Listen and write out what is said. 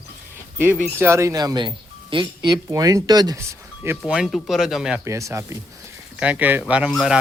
એ વિચારીને અમે એ પોઈન્ટ ઉપર જ અમે આ ભેંસ આપી, કારણ કે વારંવાર.